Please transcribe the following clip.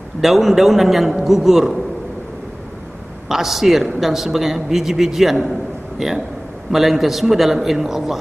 Daun-daunan yang gugur, pasir dan sebagainya, biji-bijian, ya, melainkan semua dalam ilmu Allah.